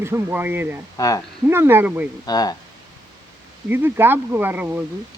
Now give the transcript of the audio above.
வருஷம் போகையில இன்னும் மேலே போயிடும். இது காப்புக்கு வர்ற போது.